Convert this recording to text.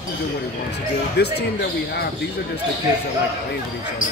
Can do what he wants to do. This team that we have, these are just the kids that like playing with each other.